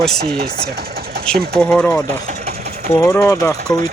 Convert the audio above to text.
Сіється, чим по городах. По городах, коли.